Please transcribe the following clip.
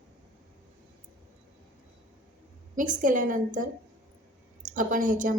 Mix केल्यानंतर आपण ह्याच्या.